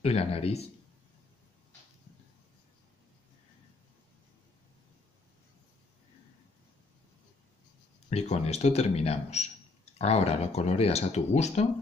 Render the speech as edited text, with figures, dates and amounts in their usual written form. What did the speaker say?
Y la nariz. Y con esto terminamos. Ahora lo coloreas a tu gusto.